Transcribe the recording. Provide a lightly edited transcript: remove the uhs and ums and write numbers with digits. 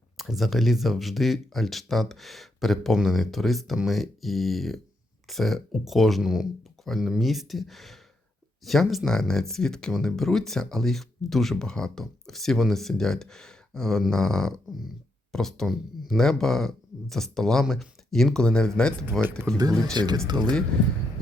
Взагалі завжди Альтштадт переповнений туристами, і це у кожному буквально місті. Я не знаю навіть, звідки вони беруться, але їх дуже багато. Всі вони сидять на просто неба за столами. І інколи навіть, знаєте, бувають такі величезні столи.